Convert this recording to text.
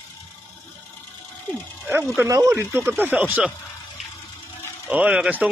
Eh, kung tanawa dito katanaw sa. Oh, nakastong.